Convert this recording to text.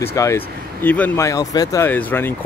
This car is. Even my Alfetta is running